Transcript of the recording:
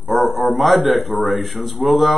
or my declarations, wilt thou